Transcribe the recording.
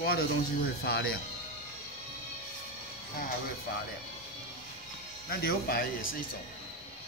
刮的东西会发亮，它还会发亮。那留白也是一种。